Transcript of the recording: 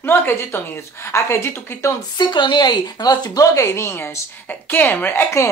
Não acreditam nisso. Acreditam que estão de sincronia aí. Negócio de blogueirinhas. É Cameron.